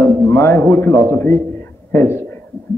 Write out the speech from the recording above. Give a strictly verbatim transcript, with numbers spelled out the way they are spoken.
My whole philosophy has